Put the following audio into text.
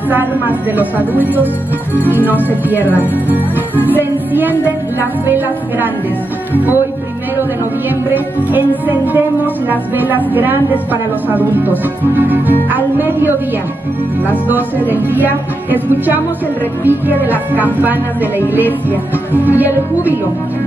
Almas de los adultos y no se pierdan. Se encienden las velas grandes. Hoy, 1 de noviembre, encendemos las velas grandes para los adultos. Al mediodía, las 12 del día, escuchamos el repique de las campanas de la iglesia y el júbilo.